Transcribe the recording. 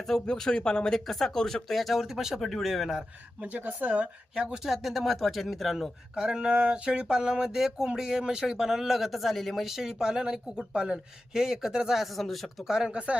याचा उपयोग शेळीपालनामध्ये कसा करू शकतो याच्यावरती पण सेपरेट व्हिडिओ येणार. म्हणजे कसं, ह्या गोष्टी अत्यंत महत्त्वाच्या आहेत मित्रांनो, कारण शेळीपालनामध्ये कोंबडी हे म्हणजे शेळीपालनाला लगतच आलेली, म्हणजे शेळीपालन आणि कुक्कुटपालन हे एकत्रच आहे असं समजू शकतो. कारण कसं.